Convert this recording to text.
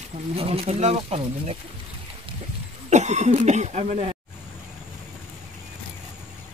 Lawak ka no, din. Ay, mana.